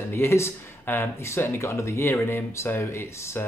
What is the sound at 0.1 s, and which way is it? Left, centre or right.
Speech, left.